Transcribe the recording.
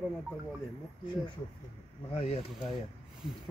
رانا نضربوا عليه. شوف شوف الغايات الغايات.